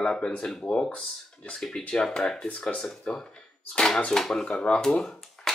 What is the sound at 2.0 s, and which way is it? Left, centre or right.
Speech, centre.